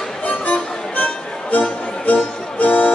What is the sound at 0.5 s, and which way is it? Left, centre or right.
Music, left.